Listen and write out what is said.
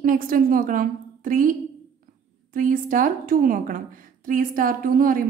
Next എന്ത് നോക്കണം? 3 3 star 2 നോക്കണം. 3 സ്റ്റാർ 2 എന്ന് പറയുമ്പോൾ.